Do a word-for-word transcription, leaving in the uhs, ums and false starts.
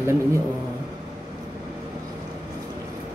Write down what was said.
Ini oh.